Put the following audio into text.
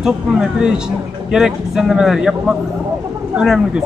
Toplum ve birey için gerekli düzenlemeler yapmak önemli gözüküyor.